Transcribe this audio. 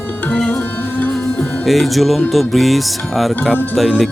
এই ঝুলন্ত ব্রিজ আর কাপ্তাই লেক।